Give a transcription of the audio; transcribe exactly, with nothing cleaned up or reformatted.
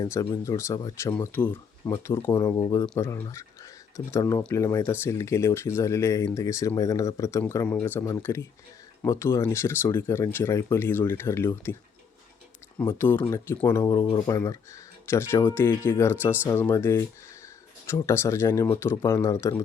यांचा बिनजोडचा बादशाह मथुर मथुर कोणाबरोबर पळणार? तर मित्रांनो, आपल्याला माहीत असेल, गेल्या वर्षी झालेल्या या हिंदकेसरी मैदानाचा प्रथम क्रमांकाचा मानकरी मथुर आणि शिरसवडीकरांची रायफल ही जोडी ठरली होती. मथुर नक्की कोणाबरोबर पाहणार? चर्चा होते की घरचा साजमध्ये छोटा सर्जा आणि मथुर पाळणार. तर.